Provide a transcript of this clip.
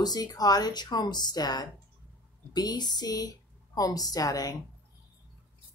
Cozy Cottage Homestead, BC Homesteading.